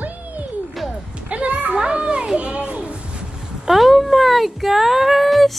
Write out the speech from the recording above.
And a slide. Oh my gosh.